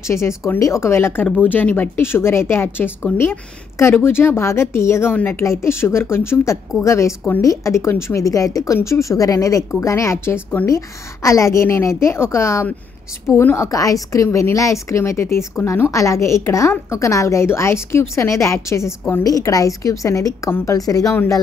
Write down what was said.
చేసేసుకోండి. ఒకవేళ కర్బూజాని బట్టి షుగర్ అయితే యాడ్ చేసుకోండి. కర్బూజా బాగా తీయగా ఉన్నట్లయితే షుగర్ కొంచెం తక్కువగా వేసుకోండి. అది కొంచెం ఇదిగా అయితే కొంచెం షుగర్ అనేది ఎక్కువగానే యాడ్ చేసుకోండి. అలాగే నేనైతే ఒక స్పూన్ ఒక ice cream, vanilla ice cream అయితే తీసుకున్నాను. అలాగే ఇక్కడ ఒక 4-5 ఐస్ క్యూబ్స్ అనేది యాడ్ చేసేసుకోండి. ఇక్కడ ఐస్ క్యూబ్స్ అనేది కంపల్సరీగా ఉండాలి.